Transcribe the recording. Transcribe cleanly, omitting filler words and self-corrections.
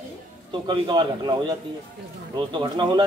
तो कभी कभार घटना हो जाती है, रोज तो घटना होना।